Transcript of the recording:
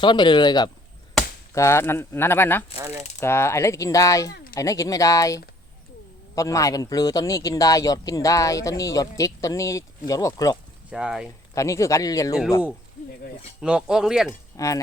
สอนไปเลยๆครับ ก็นั่นนั่นนะบ้านนะ นั่นเลย ก็ไอ้ไรที่กินได้ไอ้ไหนกินไม่ได้ ต้นไม้เป็นปลือต้นนี้กินได้หยดกินได้ต้นนี้หยดจิกต้นนี้หยดหัวกรก ใช่ ก็นี่คือการเรียนรู้ครับ เรียนรู้ นอกออกเรียน อ่า